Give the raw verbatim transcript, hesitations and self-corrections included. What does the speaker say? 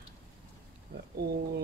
They're all